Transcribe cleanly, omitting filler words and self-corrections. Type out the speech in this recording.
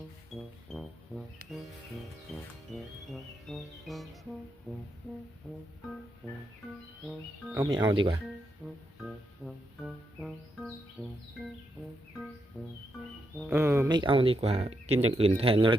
เอาไม่เอาดีกว่า เออ ไม่เอาดีกว่า กินอย่างอื่นแทนแล้ว